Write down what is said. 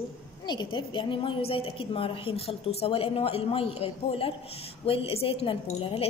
Negative، يعني مي وزيت أكيد ما راح ينخلطوا سوا لأنه المي polar والزيت non polar. هلا.